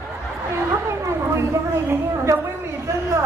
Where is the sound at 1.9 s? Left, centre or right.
Right.